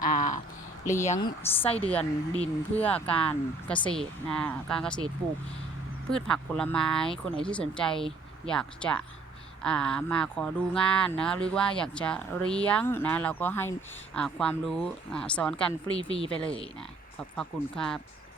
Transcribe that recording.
เลี้ยงไส้เดือนดินเพื่อการเกษตรนะการเกษตรปลูก พืชผักผลไม้ คนไหนที่สนใจอยากจะ มาขอดูงานนะหรือว่าอยากจะเลี้ยงนะเราก็ให้ความรู้สอนกันฟรีๆไปเลยนะขอบพระคุณครับ